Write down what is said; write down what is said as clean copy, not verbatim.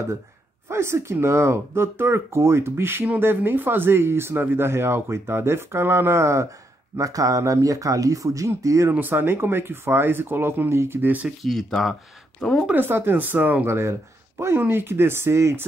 Faz isso aqui não. Dr. Coito, o bichinho não deve nem fazer isso na vida real, coitado. Deve ficar lá na Mia Khalifa o dia inteiro, não sabe nem como é que faz e coloca um nick desse aqui, tá? Então vamos prestar atenção, galera. Põe um nick decente.